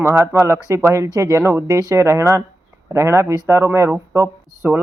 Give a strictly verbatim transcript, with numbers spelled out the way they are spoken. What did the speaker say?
મહત્વાકાંક્ષી પહેલ છે, જેનો ઉદ્દેશ્ય રહેણાંક રહેણાંક વિસ્તારોમાં રૂફટોપ સોલાર.